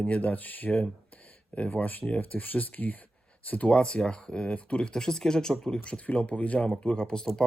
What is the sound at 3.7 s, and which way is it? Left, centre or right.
Speech, centre.